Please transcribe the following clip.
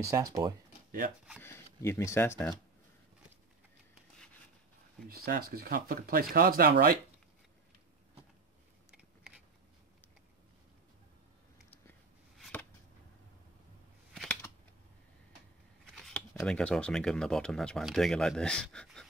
Sass boy. Yeah. Give me sass now. Give me sass because you can't fucking place cards down right. I think I saw something good on the bottom, that's why I'm doing it like this.